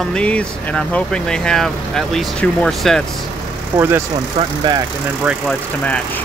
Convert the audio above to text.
On these, and I'm hoping they have at least two more sets for this one, front and back, and then brake lights to match.